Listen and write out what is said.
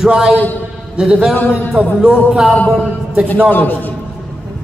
Drive the development of low carbon technology.